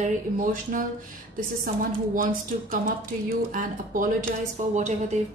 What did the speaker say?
Very emotional. This is someone who wants to come up to you and apologize for whatever they've